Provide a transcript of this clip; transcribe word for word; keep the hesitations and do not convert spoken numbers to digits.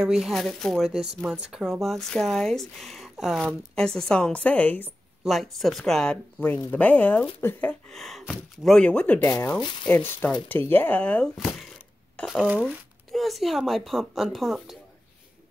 There we have it for this month's Curlbox, guys. Um, as the song says, like, subscribe, ring the bell, roll your window down, and start to yell. Uh-oh. Do you see how my pump unpumped?